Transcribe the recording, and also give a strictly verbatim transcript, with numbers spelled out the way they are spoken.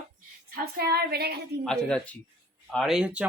Subscriber বেড়ে গেছে তিনটে। আচ্ছা, যাচ্ছি। আর এই হচ্ছে।